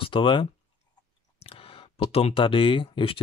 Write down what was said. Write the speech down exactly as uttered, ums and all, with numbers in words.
Hostové. Potom tady ještě.